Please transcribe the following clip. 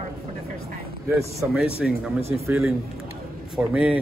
For the first time. Yes, amazing, amazing feeling for me.